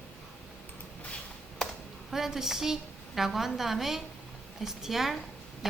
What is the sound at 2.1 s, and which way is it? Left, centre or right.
A woman's voice, centre.